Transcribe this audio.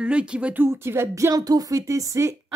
L'œil qui voit tout, qui va bientôt fêter ses